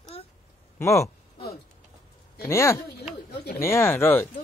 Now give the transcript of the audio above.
Mô. Cái này. Cái này rồi.